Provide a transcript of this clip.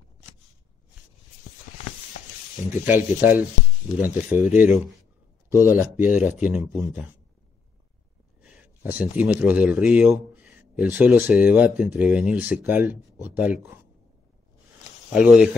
En Quetal Quetal, durante febrero, todas las piedras tienen punta. A centímetros del río, el suelo se debate entre venirse cal o talco. Algo deja.